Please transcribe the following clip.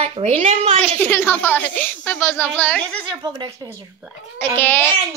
Wait, never mind. No, my body's not blurred. This is your Pokedex because you're black. Okay. And then